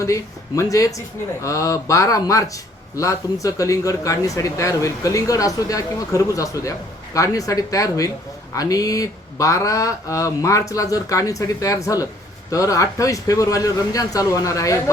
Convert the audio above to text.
म्हणजेच 12 मार्चला तुमचं कलिंगड काढणीसाठी तयार होईल. कलिंगड असू द्या किंवा खरबूज असू द्या, काढणीसाठी तयार होईल. आणि 12 मार्चला जर काढणीसाठी तयार झालं तर 28 फेब्रुवारीला रमजान चालू होणार आहे.